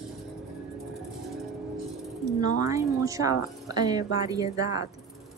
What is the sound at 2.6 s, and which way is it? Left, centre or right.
A woman's voice, centre.